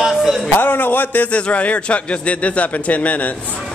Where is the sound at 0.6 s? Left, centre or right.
Left.